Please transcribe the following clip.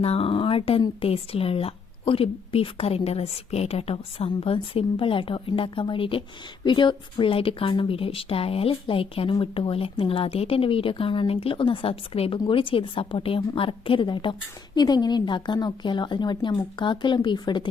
നാടൻ ടേസ്റ്റിലുള്ള ഒരു beef കറിന്റെ recipe ആയിട്ടാട്ടോ. സംഭവം സിമ്പിളാട്ടോ ഉണ്ടാക്കാൻ വേണ്ടിയിട്ട്. വീഡിയോ ഫുള്ളായിട്ട് കാണണം. വീഡിയോ ഇഷ്ടമായാൽ ലൈക്ക് ചെയ്യാനും വിട്ടുപോലെ. നിങ്ങൾ ആദ്യമായിട്ട് എന്റെ വീഡിയോ കാണുകയാണെങ്കിൽ ഒന്ന് സബ്സ്ക്രൈബും കൂടി ചെയ്ത് സപ്പോർട്ട് ചെയ്യാൻ മറക്കരുത് കേട്ടോ. ഇതെങ്ങനെ ഉണ്ടാക്കാൻ നോക്കിയാലോ. അതിന് വേണ്ടി ഞാൻ 3/4 കിലോ ബീഫ് എടുത്തിട്ടുണ്ട്.